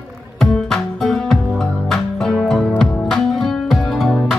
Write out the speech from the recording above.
(no speech)